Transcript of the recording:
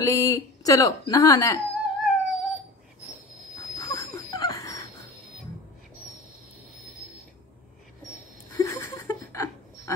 चलो नहाना है।